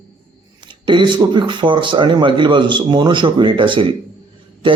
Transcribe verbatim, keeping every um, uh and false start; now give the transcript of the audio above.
Telescopic forex आणि मागील बाजूस मोनोशॉक युनिट असेल.